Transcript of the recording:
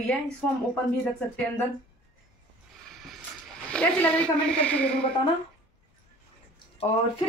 है, इसको हम ओपन भी रख सकते हैं अंदर। कैसी लग रही कमेंट करके जरूर बताना। और फिर।